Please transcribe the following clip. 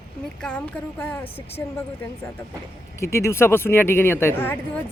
मी काम करू का शिक्षण बघू त्यांचं आता पुढे. किती दिवसापासून या ठिकाणी येत आहे तुम्ही? 8 दिवस.